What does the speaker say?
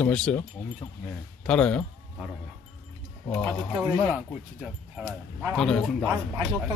맛있어요? 엄청, 예. 달아요? 달아요. 와. 입만 않고 진짜 달아요. 달아요. 엄청 달아요. 맛이 없다.